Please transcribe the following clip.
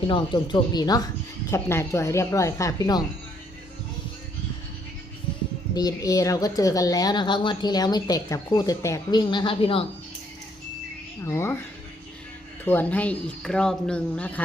พี่น้องจงโชคดีเนาะแคปหน้าจอยเรียบร้อยค่ะ พี่น้อง DNA เราก็เจอกันแล้วนะคะงวดที่แล้วไม่แตกจับคู่แต่แตกวิ่งนะคะ พี่น้อง อ๋อ ทวนให้อีกรอบหนึ่งนะคะ